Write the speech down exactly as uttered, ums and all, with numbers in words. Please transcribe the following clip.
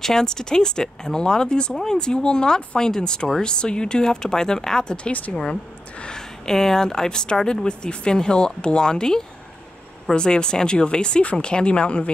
Chance to taste it. And a lot of these wines you will not find in stores, so you do have to buy them at the tasting room. And I've started with the Finn Hill Blondie Rosé of Sangiovese from Candy Mountain.